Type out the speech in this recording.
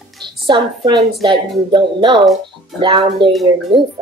Some friends that you don't know, now they're your new friends.